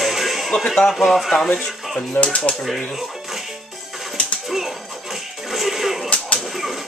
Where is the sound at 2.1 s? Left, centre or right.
Left.